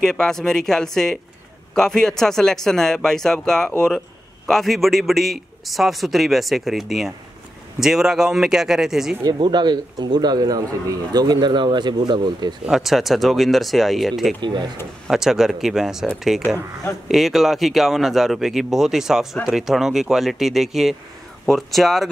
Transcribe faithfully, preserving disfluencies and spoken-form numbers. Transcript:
के पास मेरे ख्याल से काफ़ी अच्छा सिलेक्शन है भाई साहब का और काफ़ी बड़ी बड़ी साफ़ सुथरी भैंसें खरीदी हैं। जेवरा गांव में क्या कह रहे थे जी? ये बूढ़ा के बूढ़ा के नाम से दी है, जोगिंदर नाम, वैसे बूढ़ा बोलते हैं इसको। अच्छा अच्छा, जोगिंदर से आई है, ठीक। अच्छा, घर की भैंस है, ठीक है। एक लाख इक्यावन हज़ार रुपये की, बहुत ही साफ़ सुथरी, थनों की क्वालिटी देखिए और चार।